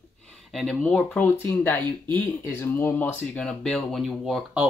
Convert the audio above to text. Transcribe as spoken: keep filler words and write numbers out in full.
And the more protein that you eat is the more muscle you're gonna build when you work out.